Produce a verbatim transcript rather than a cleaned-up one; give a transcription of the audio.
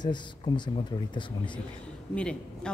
¿Cómo se encuentra ahorita su municipio? Mire,